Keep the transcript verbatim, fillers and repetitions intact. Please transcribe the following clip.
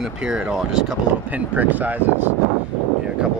Appear at all. Just a couple little pinprick sizes, you know, a couple.